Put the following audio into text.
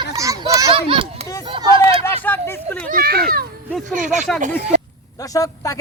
ডিসকুলি দর্শক, ডিসকুলি ডিসকুলি ডিসকুলি দর্শক, ডিসকুলি দর্শক তাকে।